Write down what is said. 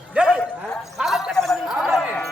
டேய், காலத்தை.